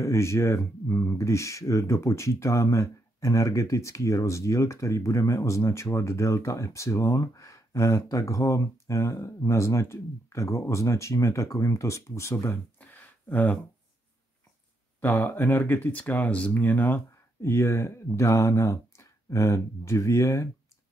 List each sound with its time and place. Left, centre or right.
0.0 s speech: left
12.7 s a sound: left
15.0 s speech: left